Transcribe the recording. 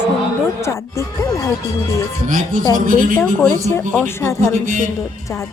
সুন্দর চারদিকটা লাইটিং দিয়েছে, প্যান্ডেলটাও করেছে অসাধারণ সুন্দর।